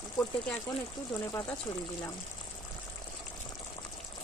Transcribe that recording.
উপর থেকে এখন একটু ধনে পাতা ছড়িয়ে দিলাম।